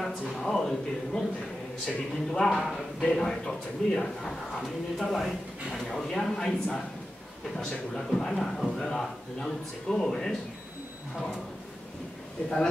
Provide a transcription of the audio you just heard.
Hartzen dago del pie del monte, sedimentua bera etortzen dira, eta hemen eta bai, baina hor ja haitza, eta sekulako lana, horrela lautzeko, ez? Eta.